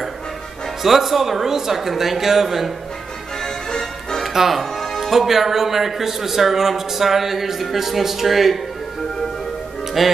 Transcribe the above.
So that's all the rules I can think of, and hope you have a real Merry Christmas, everyone. I'm excited. Here's the Christmas tree.